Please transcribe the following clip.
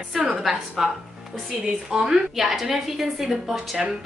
Still not the best, but we'll see these on. Yeah, I don't know if you can see the bottom,